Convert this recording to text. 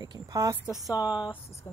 Making pasta sauce. It's going